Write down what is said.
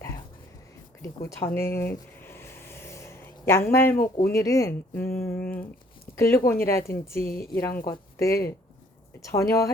같아요. 그리고 저는 양말목 오늘은 글루건이라든지 이런 것들 전혀.